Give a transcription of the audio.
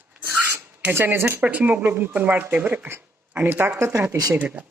ह्याच्याने झटपट हिमोग्लोबिन पण वाढते बरं का, आणि ताकद राहते शरीरात.